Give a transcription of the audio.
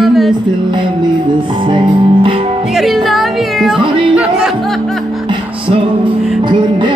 You still love me the same. We love you. 'Cause honey, you're so could.